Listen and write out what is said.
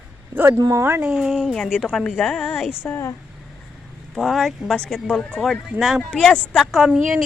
Good morning! Yan, dito kami guys sa park basketball court ng Fiesta Community.